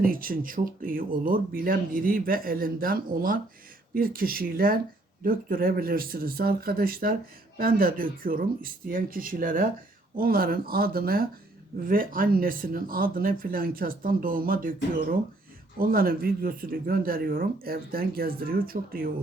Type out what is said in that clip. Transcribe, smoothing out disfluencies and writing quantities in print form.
İçin çok iyi olur. Bilen biri ve elinden olan bir kişiyle döktürebilirsiniz arkadaşlar. Ben de döküyorum isteyen kişilere onların adını ve annesinin adını filan kastan doğuma döküyorum. Onların videosunu gönderiyorum. Evden gezdiriyor. Çok iyi olur.